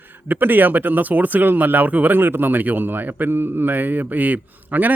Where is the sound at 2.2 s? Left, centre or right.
Right.